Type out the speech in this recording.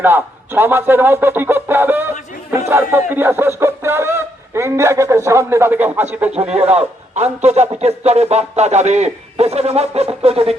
না, 6 মাসের মধ্যে কি করতে হবে? বিচার প্রক্রিয়া শেষ করতে হবে। ইন্ডিয়া গেটের সামনে তাদেরকে ফাঁসিতে ঝুলিয়ে দাও। আন্তর্জাতিক স্তরে বার্তা যাবে, দেশের মধ্যে থেকে যদি।